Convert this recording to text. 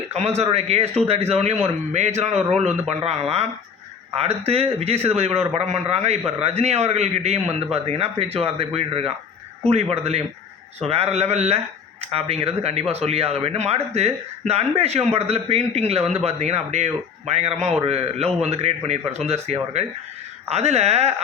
கமல் சாருடைய KS 237லேயும் ஒரு மேஜரான ஒரு ரோல் வந்து பண்ணுறாங்களாம். அடுத்து விஜய் சேதுபதி கூட ஒரு படம் பண்ணுறாங்க. இப்போ ரஜினி அவர்கள்கிட்டையும் வந்து பார்த்தீங்கன்னா பேச்சுவார்த்தை போயிட்டு இருக்கான் கூலி படத்துலேயும். ஸோ வேறு லெவலில் அப்படிங்கிறது கண்டிப்பாக சொல்லியாக வேண்டும். அடுத்து இந்த அன்பே சிவம் படத்தில் பெயிண்டிங்கில் வந்து பார்த்தீங்கன்னா அப்படியே பயங்கரமாக ஒரு லவ் வந்து கிரியேட் பண்ணியிருப்பார் சுந்தர் சி அவர்கள். அதில்.